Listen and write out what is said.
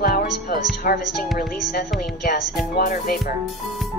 Flowers post-harvesting release ethylene gas and water vapor.